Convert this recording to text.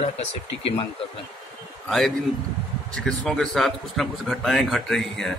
का सेफ्टी की मांग कर रहे हैं। आए दिन चिकित्सकों के साथ कुछ न कुछ घटनाएं घट रही हैं।